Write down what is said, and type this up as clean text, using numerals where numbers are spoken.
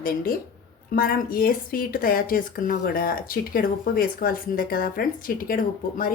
అండి. మనం ఏ స్వీట్ తయారు చేసుకున్నా కూడా చిటికెడు ఉప్పు వేసుకోవాల్సిందే కదా ఫ్రెండ్స్. చిటికెడు ఉప్పు, మరి.